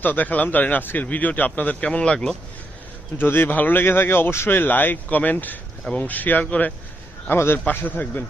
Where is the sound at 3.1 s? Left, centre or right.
Left.